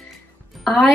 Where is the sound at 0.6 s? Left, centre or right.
Centre.